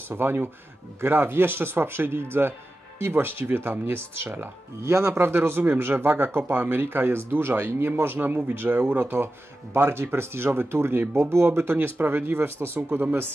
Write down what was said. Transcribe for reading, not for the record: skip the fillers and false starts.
Losowaniu, gra w jeszcze słabszej lidze i właściwie tam nie strzela. Ja naprawdę rozumiem, że waga Copa America jest duża i nie można mówić, że Euro to bardziej prestiżowy turniej, bo byłoby to niesprawiedliwe w stosunku do